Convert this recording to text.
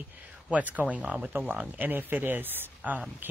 what's going on with the lung and if it is